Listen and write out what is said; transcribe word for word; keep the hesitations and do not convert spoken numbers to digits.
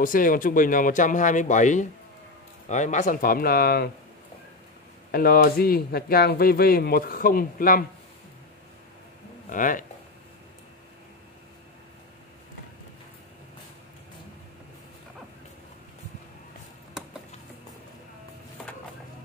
C còn trung bình là một trăm hai mươi bảy. Đấy, mã sản phẩm là lờ giê gạch ngang vê vê một không năm. Đấy.